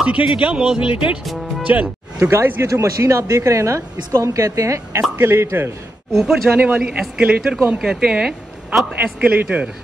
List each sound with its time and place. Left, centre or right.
0.0 s speech: centre
2.1 s speech: right
2.6 s a woman's voice: right
6.2 s speech: centre
9.0 s a man's voice: right